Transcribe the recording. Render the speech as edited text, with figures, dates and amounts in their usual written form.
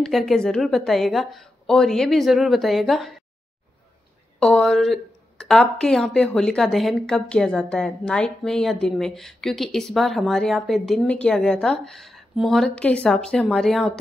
करके ज़रूर बताइएगा और ये भी ज़रूर बताइएगा और आपके यहाँ पे होलिका दहन कब किया जाता है, नाइट में या दिन में, क्योंकि इस बार हमारे यहाँ पे दिन में किया गया था। मुहूर्त के हिसाब से हमारे यहाँ होता।